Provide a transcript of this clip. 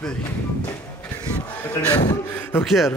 Eu quero.